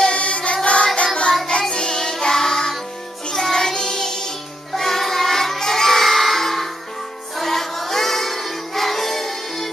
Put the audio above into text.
の子供たちが一緒に笑ったら空も歌う。